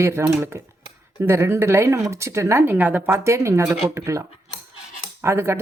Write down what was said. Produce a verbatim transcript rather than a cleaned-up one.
உங்களுக்கு இந்த ரெண்டு லைனை முடிச்சிட்டேன்னா நீங்கள் அதை பார்த்தே நீங்கள் அதை போட்டுக்கலாம். அதுக்கு.